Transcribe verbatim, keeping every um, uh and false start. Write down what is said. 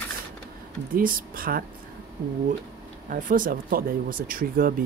This part would, at first I thought that it was a trigger.